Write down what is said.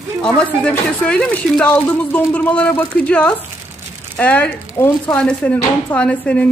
Ama size bir şey söyleyeyim mi? Şimdi aldığımız dondurmalara bakacağız. Eğer 10 tane senin, 10 tane senin.